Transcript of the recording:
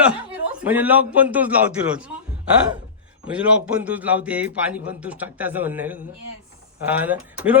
म्हणजे लॉक पण तूच लावते रोज? हा, म्हणजे लॉक पण तूच लावते, पाणी पण तूच टाकते, असं म्हणणं आहे का तुझं? हा ना, मी.